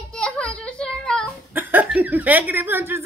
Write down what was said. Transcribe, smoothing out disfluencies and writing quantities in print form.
Negative 100 0. Negative 100.